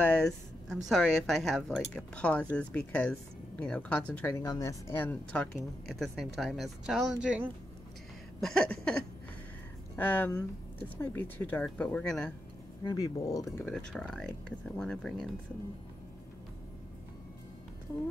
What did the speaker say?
Was, I'm sorry if I have like pauses because, you know, concentrating on this and talking at the same time is challenging. But this might be too dark, but we're gonna be bold and give it a try because I want to bring in some. It's a